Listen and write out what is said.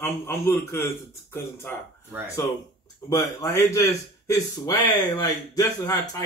I'm little cousin Ty. Right. So, but like it just his swag, like that's how tight.